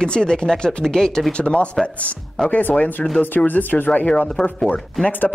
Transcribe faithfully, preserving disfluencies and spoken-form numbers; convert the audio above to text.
Can see they connect up to the gate of each of the MOSFETs. Okay, so I inserted those two resistors right here on the perf board. Next up,